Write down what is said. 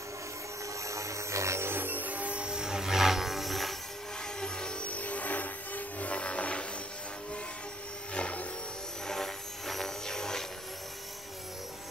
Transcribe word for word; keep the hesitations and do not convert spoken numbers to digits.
(no speech)